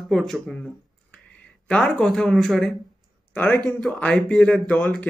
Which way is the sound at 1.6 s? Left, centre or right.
Centre.